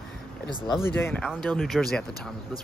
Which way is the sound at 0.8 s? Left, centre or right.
Centre.